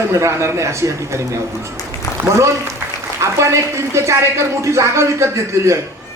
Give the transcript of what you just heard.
राहणार नाही, अशी या ठिकाणी मी आवाज देऊ शकतो. म्हणून आपण एक 3 ते 4 एकर मोठी जागा विकत घेतलेली आहे.